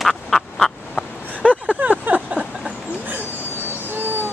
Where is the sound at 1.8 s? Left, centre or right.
Right.